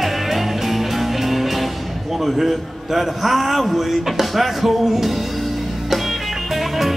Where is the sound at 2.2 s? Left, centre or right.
Centre.